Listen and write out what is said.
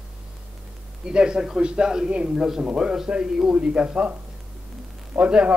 I dessa kristallhimlar som rör sig i olika fart. Och där har.